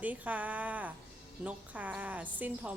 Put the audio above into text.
ดีค่ะ นกค่ะ สิ้นทอ